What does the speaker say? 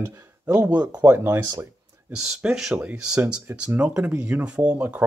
It'll work quite nicely, especially since it's not going to be uniform across.